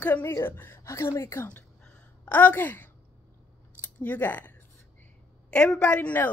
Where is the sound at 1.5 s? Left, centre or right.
Centre.